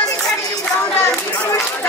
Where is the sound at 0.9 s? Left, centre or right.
Left.